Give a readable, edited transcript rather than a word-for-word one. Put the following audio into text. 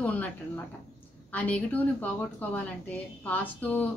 ఉన్నట్టు అనమాట. ఆ నెగిటివ్ని పోగొట్టుకోవాలంటే పాజిటివ్.